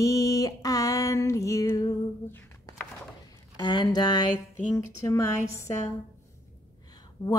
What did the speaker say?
Me and you. And I think to myself,